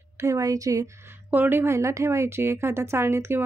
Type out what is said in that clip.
ठेवायची, कोरडी व्हायला ठेवायची एखाद्या चाळणीत किंवा.